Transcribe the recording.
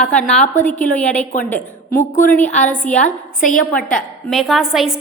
40 kilo எடை கொண்டு முக்குருணி அரிசியால் செய்யப்பட்ட மெகா சைஸ்